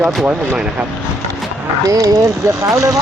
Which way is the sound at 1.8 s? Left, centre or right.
Right.